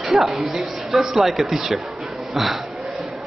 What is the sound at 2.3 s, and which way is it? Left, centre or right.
Speech, centre.